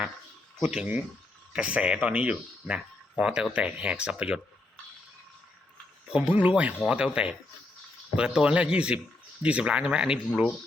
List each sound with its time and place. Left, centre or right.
0.6 s speech: centre
6.1 s speech: centre